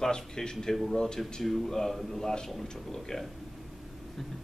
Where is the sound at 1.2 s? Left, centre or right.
Centre.